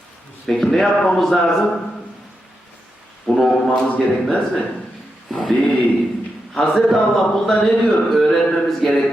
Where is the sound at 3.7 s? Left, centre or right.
Left.